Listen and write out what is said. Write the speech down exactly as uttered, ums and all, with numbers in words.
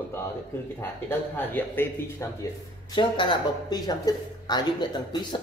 បន្តទៀតគឺគេថាគេដឹងថារយៈពេលពីរឆ្នាំទៀតអញ្ចឹងកាលណាបើពីរឆ្នាំទៀតអាយុអ្នកទាំងពីរសុទ្ធ។